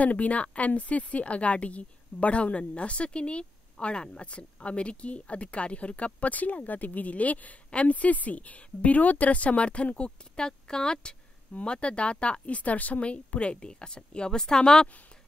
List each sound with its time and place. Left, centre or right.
0.0 s a woman's voice: left; by 14.9 s centre